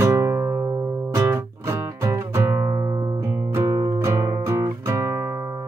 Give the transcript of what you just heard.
(no speech)